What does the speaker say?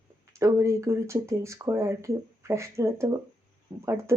నువ్వు నీ గురించి తెలుసుకోవడానికి ప్రశ్నలతో.